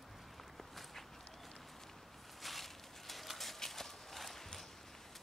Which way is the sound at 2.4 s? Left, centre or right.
Centre.